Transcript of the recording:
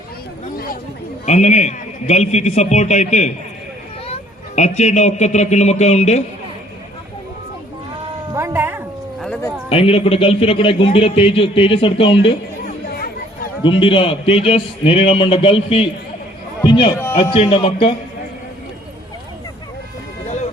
ಅಂಗನೆ ಗಲ್ಫಿಗೆ support ಆಯ್ತು. ಅಚ್ಚೆಂಡ ಒಕ್ಕತ್ರ ಮಕ್ಕ ಉಂಡು. ಅಂಗಡ ಕೂಡ ಗಲ್ಫಿರ ಕೂಡ ಗುಂಬಿರ ತೇಜಸ್ ಅಡ್ಕ ಉಂಡು. ಗುಂಬಿರ ತೇಜಸ್, ನೆರೆನಮಂಡ ಗಲ್ಫಿ, ಪಿಂಜ ಅಚ್ಚೆಂಡ ಮಕ್ಕ.